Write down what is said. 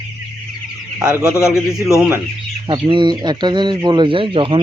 আর গতকালকে দিয়েছি লোহম্যান। আপনি একটা জিনিস বলে যায় যখন।